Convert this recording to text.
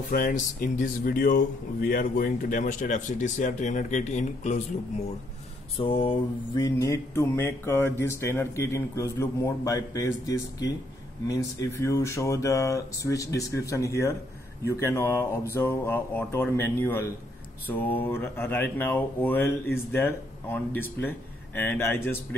Friends, in this video we are going to demonstrate FCTCR trainer kit in closed loop mode. So we need to make this trainer kit in closed loop mode by press this key. Means if you show the switch description here, you can observe auto or manual. So right now OL is there on display, and I just